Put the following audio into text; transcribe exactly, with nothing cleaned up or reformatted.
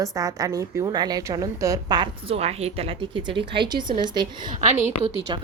असतात आणि पिऊन आल्याच्या नंतर पार्थ जो आहे त्याला ती खिचडी खायचीच नसते आणि तो तिच्या.